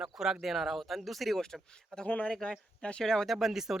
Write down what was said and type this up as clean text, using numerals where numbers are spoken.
खुराक देणार आहोत. आणि दुसरी गोष्ट आता होणार आहे काय, त्या शेळ्या होत्या बंदिस्त.